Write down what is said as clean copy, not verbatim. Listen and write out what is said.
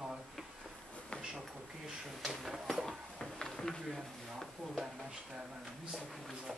És akkor később ugye attól függően, hogy a polgármester vagy a műszaki bizottság.